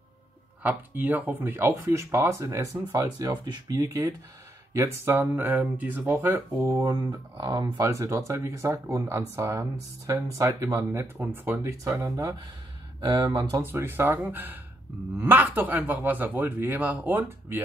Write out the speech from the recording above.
Habt ihr hoffentlich auch viel Spaß in Essen, falls ihr auf die Spiel geht. Jetzt dann diese Woche und falls ihr dort seid, wie gesagt. Und ansonsten seid immer nett und freundlich zueinander. Ansonsten würde ich sagen, macht doch einfach, was ihr wollt, wie immer. Und wir